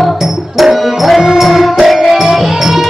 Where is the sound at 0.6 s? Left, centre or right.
Centre.